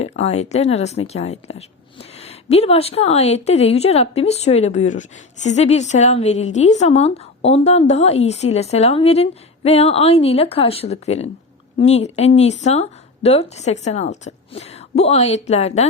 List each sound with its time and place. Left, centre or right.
0.0 s speech: left